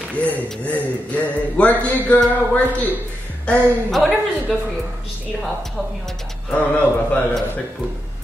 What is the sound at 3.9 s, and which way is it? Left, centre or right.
A woman's voice, centre.